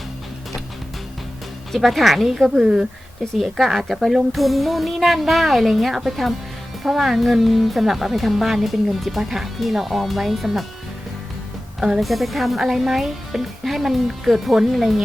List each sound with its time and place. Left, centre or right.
1.7 s speech: centre
2.6 s speech: centre
3.3 s speech: centre
11.8 s speech: centre